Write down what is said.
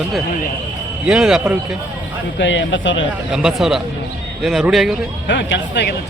ಏನು ವ್ಯಾಪಾರ ಇವಕ್ಕೆ? ಇವಕ್ಕೆ 80,000. 80,000. ಏನು ರೂಢಿ ಆಗ್ಯಾವ್ರಿ? ಹಾಂ, ಕೆಲಸದಾಗೆಲ್ಲ.